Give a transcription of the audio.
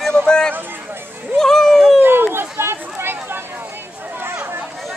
My man. Woohoo!